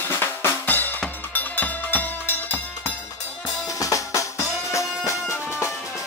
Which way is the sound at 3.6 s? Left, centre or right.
Left.